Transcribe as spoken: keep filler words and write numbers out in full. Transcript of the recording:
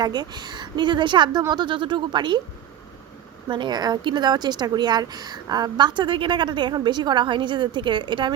লাগে। নিজেদের সাধ্য মতো যতটুকু পারি মানে কিনে দেওয়ার চেষ্টা করি। আর বাচ্চাদের কেনাকাটাটাই এখন বেশি করা হয় নিজেদের থেকে, এটা আমি।